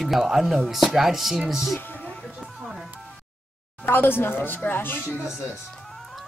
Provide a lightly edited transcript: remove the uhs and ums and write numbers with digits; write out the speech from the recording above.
I don't know. Scratch seems. Growl does nothing, Scratch. She does this.